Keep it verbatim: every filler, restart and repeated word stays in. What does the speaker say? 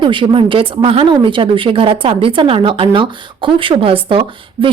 दिवशी म्हणजेच महानवमीच्या दिवशी घरात चांदीचं नाणं आणणं खूप शुभ असतं.